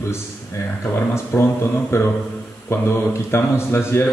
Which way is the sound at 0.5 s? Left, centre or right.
Left.